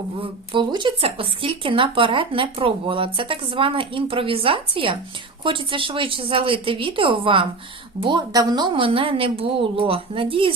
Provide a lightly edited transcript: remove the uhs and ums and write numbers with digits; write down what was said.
Получиться, оскільки наперед не пробувала. Це так звана імпровізація. Хочеться швидше залити відео вам, бо давно мене не було. Надіюсь,